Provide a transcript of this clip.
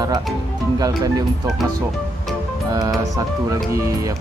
Tinggalkan dia untuk masuk satu lagi.